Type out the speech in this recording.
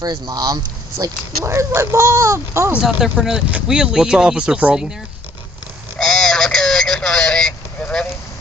For his mom. It's like, where's my mom? Oh. He's out there for another. We leave. What's the officer problem? There. Okay, I guess we're ready. You guys ready?